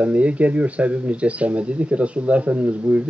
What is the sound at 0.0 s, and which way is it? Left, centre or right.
Speech, right.